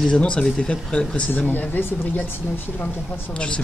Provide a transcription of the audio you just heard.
Les annonces avaient été faites précédemment. Il y avait ces brigades cinéphiles 24 heures sur 24.